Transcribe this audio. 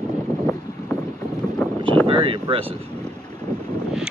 Which is very impressive.